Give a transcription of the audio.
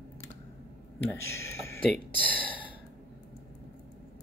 Mesh. Update.